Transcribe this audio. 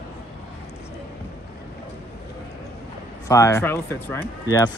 Fire. Travel fits, right? Yeah.